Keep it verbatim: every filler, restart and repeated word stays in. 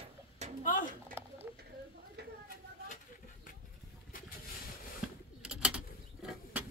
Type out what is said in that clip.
آه.